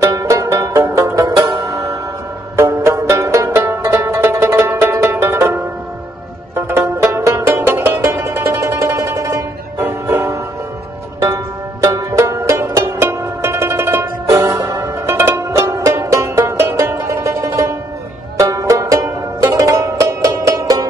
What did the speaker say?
(no speech)